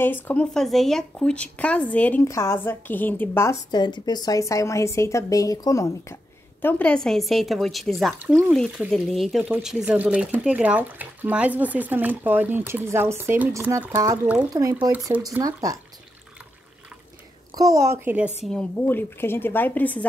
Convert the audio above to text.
Como fazer Yakult caseiro em casa, que rende bastante, pessoal, e sai uma receita bem econômica. Então, para essa receita, eu vou utilizar 1 litro de leite. Eu tô utilizando leite integral, mas vocês também podem utilizar o semi-desnatado ou também pode ser o desnatado. Coloque ele assim em um bule, porque a gente vai precisar